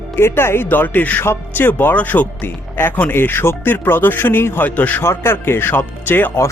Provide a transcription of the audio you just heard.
এটাই দলটির সবচেয়ে বড় শক্তি। এখন এই শক্তির প্রদর্শনী হয়তো সরকারকে সবচেয়ে।